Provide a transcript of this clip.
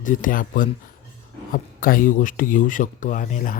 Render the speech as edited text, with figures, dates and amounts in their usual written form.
जिथे आपण काही गोष्टी घेऊ शकतो आणि लहान.